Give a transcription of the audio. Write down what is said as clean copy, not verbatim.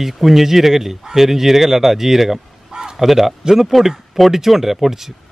ഈ കുഞ്ഞു ജീരകല്ലേ, പെരും ജീരകല്ല കേട്ടാ, ജീരകം അതിടാ. ഇതൊന്ന് പൊടിച്ചു കൊണ്ടുവരാ, പൊടിച്ച്.